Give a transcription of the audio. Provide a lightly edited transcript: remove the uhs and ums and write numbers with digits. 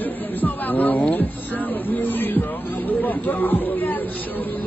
Mm-hmm.